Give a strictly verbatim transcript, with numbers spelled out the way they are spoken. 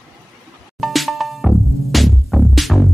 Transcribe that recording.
(no speech)